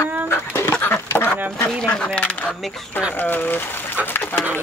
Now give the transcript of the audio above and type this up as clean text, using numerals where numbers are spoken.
And I'm feeding them a mixture of